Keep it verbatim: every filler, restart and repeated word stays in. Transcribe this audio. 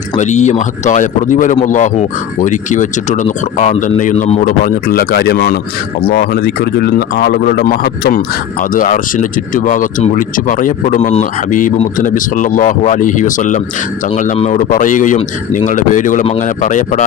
വലിയ മഹത്തായ പ്രതിഫലം അള്ളാഹു ഒരുക്കി വെച്ചിട്ടുണ്ടെന്ന് ഖുർആൻ തന്നെയും നമ്മോട് പറഞ്ഞിട്ടുള്ള കാര്യമാണ്. അള്ളാഹുവിനെ ദിക്ർ ചൊല്ലുന്ന ആളുകളുടെ മഹത്വം അത് അർശിന്റെ ചുറ്റുഭാഗത്തും വിളിച്ചു പറയപ്പെടുമെന്ന് ഹബീബ് മുത്തുനബി സല്ലല്ലാഹു അലൈഹി വസല്ലം തങ്ങൾ നമ്മോട് പറയുകയും നിങ്ങളുടെ പേരുകളും അങ്ങനെ പറയപ്പെടാൻ.